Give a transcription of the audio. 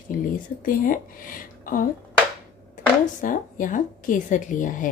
ले सकते हैं। और थोड़ा सा यहाँ केसर लिया है।